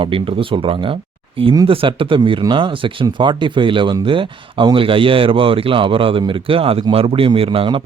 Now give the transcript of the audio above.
அப்படின்றது சொல்கிறாங்க. இந்த சட்டத்தை மீறினா செக்ஷன் 45ல வந்து அவங்களுக்கு 5000 ரூபாய் வரைக்கும் அபராதம் இருக்குது. அதுக்கு மறுபடியும் மீறினாங்கன்னா